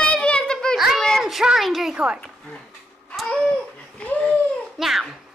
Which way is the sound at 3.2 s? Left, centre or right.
Centre.